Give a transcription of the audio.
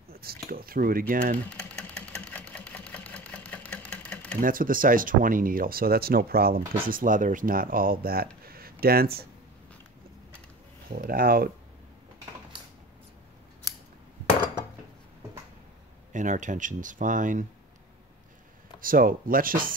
Let's go through it again. And that's with the size 20 needle, so that's no problem because this leather is not all that dense. Pull it out. And our tension's fine. So let's just